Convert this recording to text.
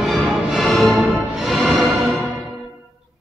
(no speech)